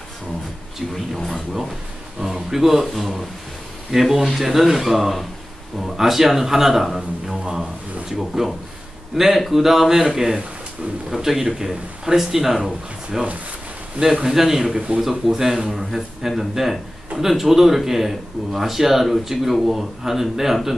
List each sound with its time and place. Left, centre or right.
0.7 s speech: centre
2.1 s speech: centre
13.9 s speech: centre